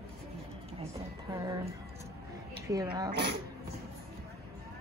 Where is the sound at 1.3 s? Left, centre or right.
Centre.